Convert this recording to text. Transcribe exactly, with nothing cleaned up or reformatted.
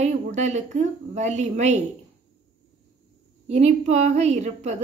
உடலுக்கு வலிமை. இனிப்பாக இருப்பது.